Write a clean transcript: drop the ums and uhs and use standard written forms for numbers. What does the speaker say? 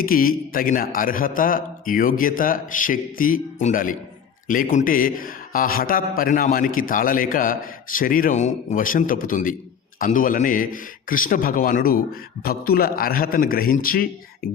తగిన అర్హత, యోగ్యత, శక్తి ఉండాలి. లేకుంటే ఆ హఠాత్ పరిణామానికి తాళలేక శరీరం వశం తప్పుతుంది. అందువల్లనే కృష్ణ భగవానుడు భక్తుల అర్హతను గ్రహించి.